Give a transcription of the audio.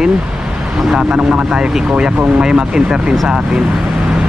Magtatanong naman tayo kay Kuya kung may mag-entertain sa atin.